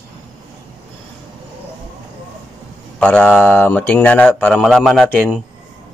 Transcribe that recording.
Para matingnan na, para malaman natin.